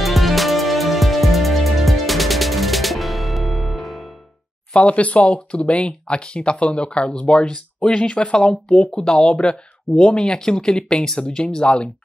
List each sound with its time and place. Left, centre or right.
0.0 s music: centre
4.7 s speech: left